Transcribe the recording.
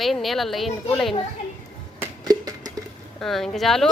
వేయండి, నీళ్ళల్లో వేయండి, పూలు వేయండి. ఇంకా చాలు.